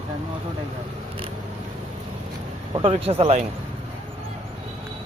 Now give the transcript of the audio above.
আমি auto driver. Auto rickshaw চালাইন?